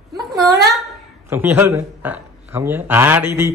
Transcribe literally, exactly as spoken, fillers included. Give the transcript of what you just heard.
Mắc mưa đó. Không nhớ nữa. À, không nhớ. À đi đi.